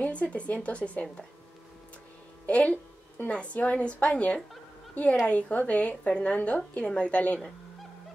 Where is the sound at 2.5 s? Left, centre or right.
Left.